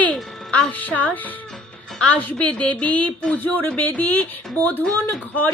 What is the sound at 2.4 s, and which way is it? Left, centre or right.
Speech, left.